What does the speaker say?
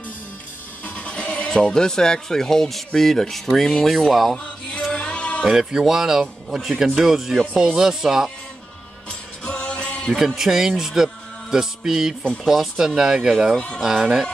So this actually holds speed extremely well. And if you want to, what you can do is you pull this up. You can change the speed from plus to negative on it.